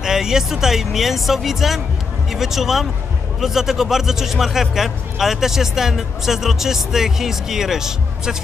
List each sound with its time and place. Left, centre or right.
0.0 s speech: centre